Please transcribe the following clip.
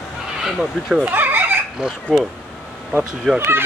Амма бичарас Москва, бацӀцӀи.